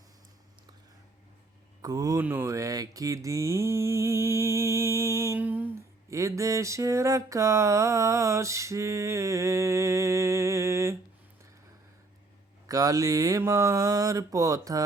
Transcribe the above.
কোনো একদিন এদেশের আকাশে কালেমার পথা।